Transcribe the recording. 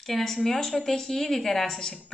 Και να σημειώσω ότι έχει ήδη τεράστιες.